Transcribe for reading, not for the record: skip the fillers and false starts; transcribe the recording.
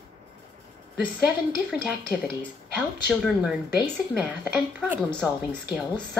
The 7 different activities help children learn basic math and problem-solving skills.